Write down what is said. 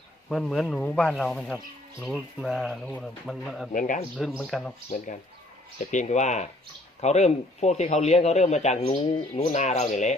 มันเหมือนหนูบ้านเราไหมครับ หนูนาหนูอะไรมัน เหมือนกัน เหมือนกันเนาะ เหมือนกัน แต่เพียงแต่ว่าเขาเริ่มพวกที่เขาเลี้ยงเขาเริ่มมาจากหนูนาเราเนี่ยแหละ